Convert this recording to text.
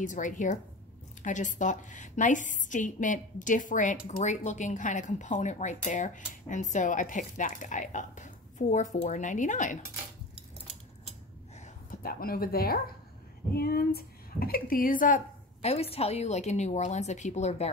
Right here. I just thought nice statement, different, great looking kind of component right there. And so I picked that guy up for $4.99. Put that one over there. And I picked these up. I always tell you, like in New Orleans, that people are very